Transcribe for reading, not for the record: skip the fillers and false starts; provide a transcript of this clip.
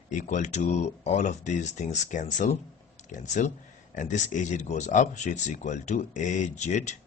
Equal to all of these things cancel, and this AZ goes up, so it's equal to AZ.